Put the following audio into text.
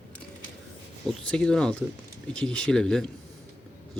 38-16 iki kişiyle bile.